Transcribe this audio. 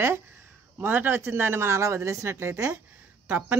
మొదట వచ్చిన దాన్ని మనం అలా వదిలేసినట్లయితే తప్పని.